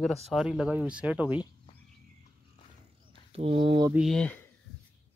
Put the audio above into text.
वगैरह सारी लगाई हुई सेट हो गई। तो अभी ये।